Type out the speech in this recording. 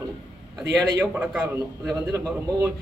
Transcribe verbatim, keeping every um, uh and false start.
அது ஏழையோ பணக்காரனோ, அதை வந்து நம்ம ரொம்பவும்.